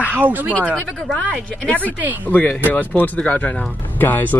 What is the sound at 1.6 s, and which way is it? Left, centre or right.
Speech, centre.